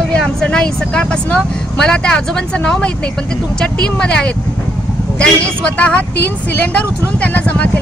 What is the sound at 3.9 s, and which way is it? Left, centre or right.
A woman's voice, centre.